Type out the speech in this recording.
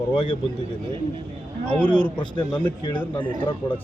ಪರವಾಗಿ ಬಂದಿದ್ದೀನಿ. ಅವ್ರು ಇವ್ರ ಪ್ರಶ್ನೆ ನನಗೆ ಕೇಳಿದ್ರೆ ನಾನು ಉತ್ತರ ಕೊಡೋಕ್ಕೆ.